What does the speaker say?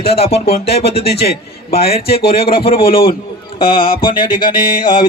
आपण कोणत्याही पद्धतीचे बाहेरचे कोरिओग्राफर बोलवून आपण या ठिकाणी.